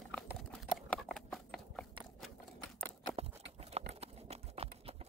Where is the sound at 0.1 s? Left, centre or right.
Centre.